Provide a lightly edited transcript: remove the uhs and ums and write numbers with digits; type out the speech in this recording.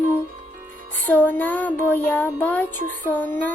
Сона, бо я бачу сона.